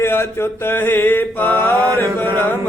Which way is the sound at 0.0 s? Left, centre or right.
Left.